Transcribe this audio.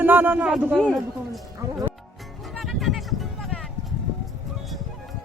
না না না, ঢুকাবো না, ঢুকাবো না।